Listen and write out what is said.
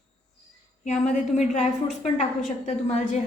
यामध्ये तुम्ही ड्रायफ्रूट्स पण टाकू शकता, तुम्हाला जे.